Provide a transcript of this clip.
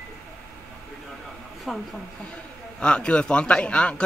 放放放。啊，叫佢放低啊！佢。